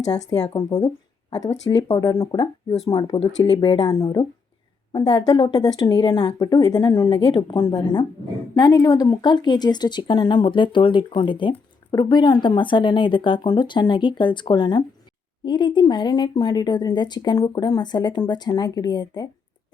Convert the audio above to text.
ಜಾಸ್ತಿ ಹಾಕೊಬೋದು ಅಥವಾ ಚಿಲ್ಲಿ ಪೌಡರ್ನು ಕೂಡ ಯೂಸ್ ಮಾಡ್ಬೋದು, ಚಿಲ್ಲಿ ಬೇಡ ಅನ್ನೋರು. ಒಂದು ಅರ್ಧ ಲೋಟದಷ್ಟು ನೀರನ್ನು ಹಾಕ್ಬಿಟ್ಟು ಇದನ್ನು ನುಣ್ಣಗೆ ರುಬ್ಕೊಂಡು ಬರೋಣ. ನಾನಿಲ್ಲಿ ಒಂದು 3/4 kgಯಷ್ಟು ಚಿಕನನ್ನು ಮೊದಲೇ ತೊಳೆದಿಟ್ಕೊಂಡಿದ್ದೆ. ರುಬ್ಬಿರೋ ಅಂಥ ಮಸಾಲೆನ ಇದಕ್ಕೆ ಹಾಕ್ಕೊಂಡು ಚೆನ್ನಾಗಿ ಕಲಿಸ್ಕೊಳ್ಳೋಣ. ಈ ರೀತಿ ಮ್ಯಾರಿನೇಟ್ ಮಾಡಿಡೋದ್ರಿಂದ ಚಿಕನ್ಗೂ ಕೂಡ ಮಸಾಲೆ ತುಂಬ ಚೆನ್ನಾಗಿ ಹಿಡಿಯುತ್ತೆ.